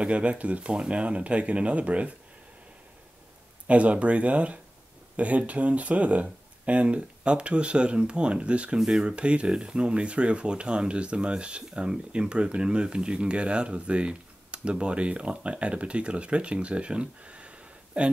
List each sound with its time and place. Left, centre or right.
0.0 s speech: right
3.6 s speech: right